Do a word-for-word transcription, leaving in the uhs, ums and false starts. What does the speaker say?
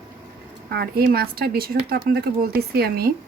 আর এই মাছটা বিশেষত্ব আপনাদেরকে বলতেছি আমি।